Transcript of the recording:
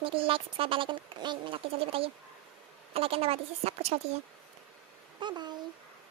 के लिए like, subscribe, bell icon, comment में जाके जल्दी बताइए, बेल आइकन दबा दीजिए, सब कुछ कर दीजिए। Bye bye.